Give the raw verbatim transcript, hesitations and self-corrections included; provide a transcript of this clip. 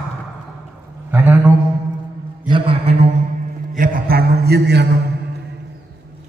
Nananom, yɛ maamenom, yɛ papanom, yɛ nuanom.